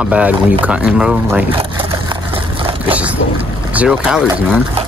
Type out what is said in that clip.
Not bad when you cutting, bro. Like, it's just 0 calories, man.